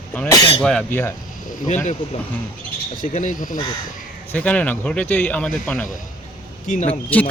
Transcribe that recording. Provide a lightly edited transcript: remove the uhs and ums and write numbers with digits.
আমরা এখানে গয়া, বিহার। ইভেন্টের প্রোগ্রাম। হুম। আর সেখানেই ঘটনা ঘটলো? সেখানে না, ঘটেছে এই আমাদের পানাগড়। কি নাম?